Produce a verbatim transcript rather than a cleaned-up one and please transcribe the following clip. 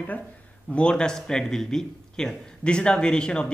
More the spread will be here. This is the variation of the.